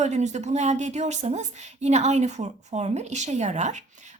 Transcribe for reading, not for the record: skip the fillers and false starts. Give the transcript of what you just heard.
Böldüğünüzde bunu elde ediyorsanız yine aynı formül işe yarar.